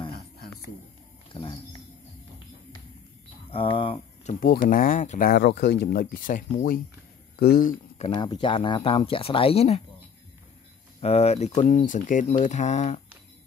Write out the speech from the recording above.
ឋានសួគ៌ កណាចំពោះកណារកឃើញចំណុចពិសេសមួយ គឺកណាពិចារណាតាមជាក់ស្ដែងណា។ ដូចគុណសង្កេតមើលថា